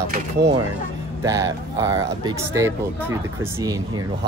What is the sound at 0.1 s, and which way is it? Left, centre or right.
Speech, right.